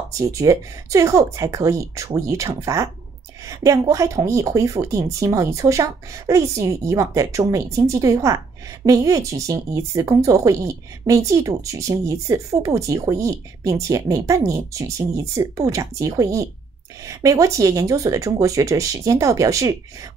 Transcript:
解决，最后才可以处以惩罚。两国还同意恢复定期贸易磋商，类似于以往的中美经济对话，每月举行一次工作会议，每季度举行一次副部级会议，并且每半年举行一次部长级会议。美国企业研究所的中国学者史剑道表示。